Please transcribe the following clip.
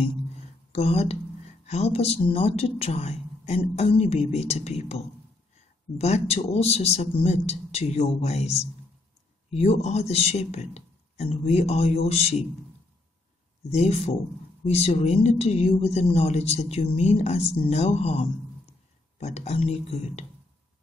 God, help us not to try and only be better people, but to also submit to your ways. You are the shepherd, and we are your sheep. Therefore, we surrender to you with the knowledge that you mean us no harm, but only good.